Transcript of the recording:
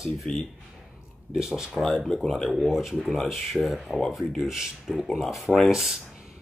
TV. They subscribe, make una dey watch, make una dey share our videos to una friends.